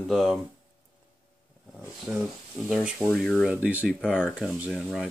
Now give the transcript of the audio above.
So there's where your DC power comes in right